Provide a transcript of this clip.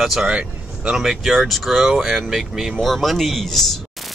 That's alright. That'll make yards grow and make me more monies.